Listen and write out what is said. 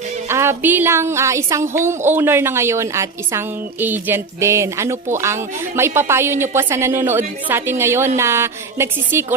Bilang isang homeowner na ngayon at isang agent din, ano po ang maipapayo niyo po sa nanonood sa atin ngayon na nagsi-seek?